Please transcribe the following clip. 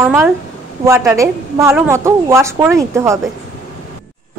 Normal ওয়াটারে ভালো মতো wash করে নিতে হবে।